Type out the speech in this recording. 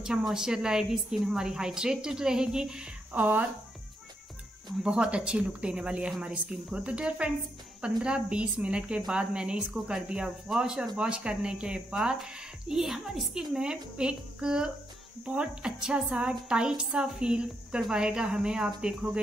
अच्छा मॉइस्चर लाएगी, स्किन हमारी हाइड्रेटेड रहेगी और बहुत अच्छी लुक देने वाली है हमारी स्किन को। तो dear friends, 15-20 minute के बाद मैंने इसको कर दिया वॉश, और वॉश करने के बाद ये हमारी स्किन में एक बहुत अच्छा सा टाइट सा फील करवाएगा हमें। आप देखोगे।